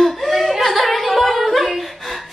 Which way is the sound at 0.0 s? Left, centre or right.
Centre.